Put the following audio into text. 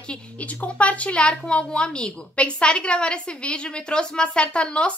E de compartilhar com algum amigo. Pensar em gravar esse vídeo me trouxe uma certa nostalgia.